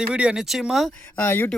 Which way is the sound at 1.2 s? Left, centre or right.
Left.